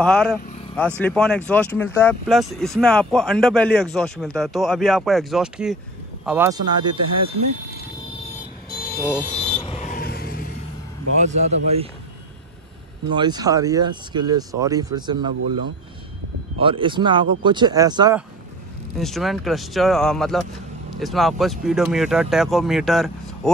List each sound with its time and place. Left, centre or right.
0.0 s speech: centre
8.6 s vehicle: left
11.1 s speech: right
13.1 s speech: centre
16.5 s speech: centre
18.9 s speech: centre